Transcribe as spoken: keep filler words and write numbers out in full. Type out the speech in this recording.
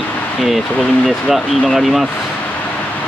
えー、底積みですが、いいのがあります。